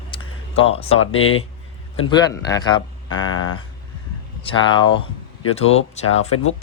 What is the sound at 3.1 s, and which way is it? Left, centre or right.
Speech, left.